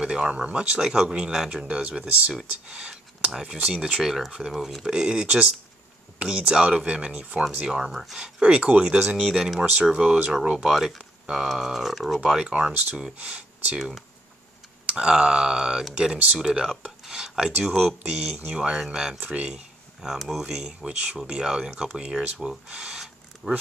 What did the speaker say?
With the armor, much like how Green Lantern does with his suit. If you've seen the trailer for the movie, but it just bleeds out of him and he forms the armor. Very cool. He doesn't need any more servos or robotic arms to get him suited up. I do hope the new Iron Man 3 movie, which will be out in a couple of years, will